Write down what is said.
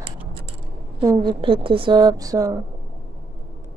And you pick this up, so.